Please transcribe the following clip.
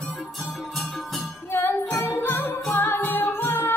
Ngàn xanh lắm qua nhiều hoa.